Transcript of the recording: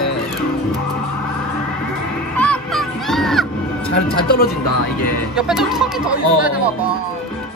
잘 떨어진다 이게. 옆에 좀 턱이 더 있어야 되나 봐.